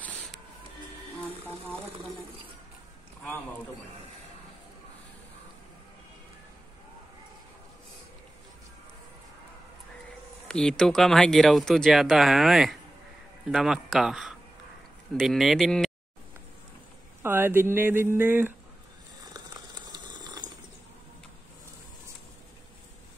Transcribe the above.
आम का मावट बनाए। हाँ, मावट बनाए। पीतू कम है, गिरौतू ज्यादा है। डमक्का। दिन्ने दिन्ने। आए दिन्ने दिन्ने।